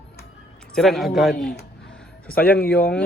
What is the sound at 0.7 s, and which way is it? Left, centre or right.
Speech, centre.